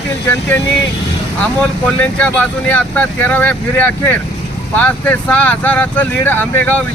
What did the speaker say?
जनतेने अमोल कोल्हेंच्या बाजूने आता 13व्या फेरी अखेर 5 ते 6 हजाराचं लीड आंबेगाव.